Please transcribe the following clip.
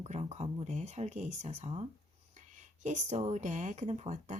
그런 건물의 설계에 있어서. He saw that, 그는 보았다.